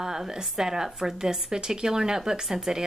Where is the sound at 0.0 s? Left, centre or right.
Centre.